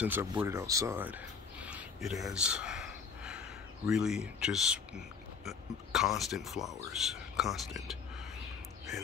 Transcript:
Since I brought it outside, it has really just constant flowers, constant. And